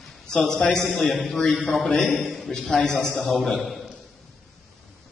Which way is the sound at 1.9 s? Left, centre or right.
Left.